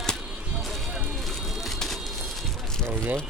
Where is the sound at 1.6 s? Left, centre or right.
Centre.